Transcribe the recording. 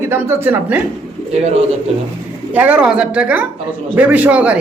কি দাম চাচ্ছেন আপনি? 11,000 টাকা। 11,000 টাকা। আলোচনা। বেবি সহকারে।